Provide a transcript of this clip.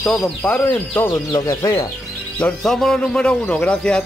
Todo, en paro y en todo, en lo que sea. Somos los número uno, gracias a